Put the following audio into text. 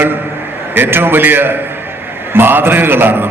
ഏറ്റവും വലിയ മാതൃകകളാണ്.